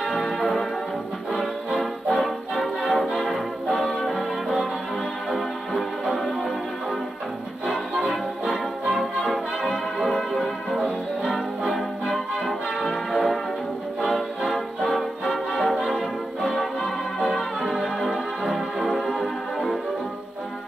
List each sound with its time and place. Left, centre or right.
0.0 s church bell: centre
1.3 s music: centre
8.8 s brass instrument: centre
11.6 s music: centre